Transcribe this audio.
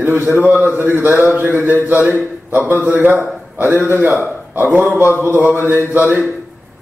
8 శనివారాలు శనికి తైలాభిషేకం చేయించాలి తప్పనిసరిగా. అదేవిధంగా అఘోర పాశుపత హోమం చేయించాలి.